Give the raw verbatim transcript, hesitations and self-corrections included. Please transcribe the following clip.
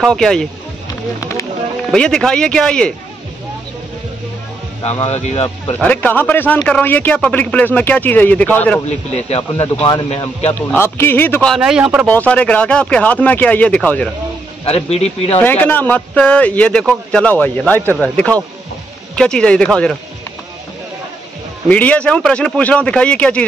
दिखाओ क्या है ये भैया, दिखाइए क्या है ये। अरे कहाँ परेशान कर रहा हूँ, ये क्या पब्लिक प्लेस में क्या चीज़ है ये, दिखाओ जरा। पब्लिक प्लेस है अपना दुकान में, हम क्या पब्लिक आपकी ही दुकान है, यहाँ पर बहुत सारे ग्राहक है, आपके हाथ में क्या है ये दिखाओ जरा। अरे बीड़ी पीना फेंकना मत, ये देखो चला हुआ है, ये लाइव चल रहा है, दिखाओ क्या चीज़ है ये, दिखाओ जरा। मीडिया से हूँ, प्रश्न पूछ रहा हूँ, दिखाइए क्या चीज़।